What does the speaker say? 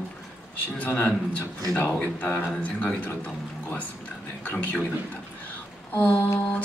신선한 작품이 나오겠다라는 생각이 들었던 것 같습니다. 네, 그런 기억이 납니다.